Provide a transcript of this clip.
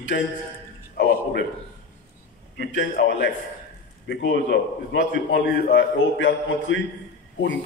Change our problem, to change our life, because it's not the only European country who.